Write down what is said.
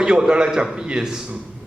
ประโยชน์อะไรจากพระเยซู